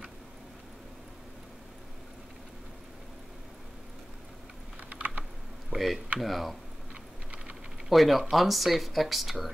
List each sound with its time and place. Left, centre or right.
4.8 s typing: right
5.7 s speech: centre
7.9 s speech: centre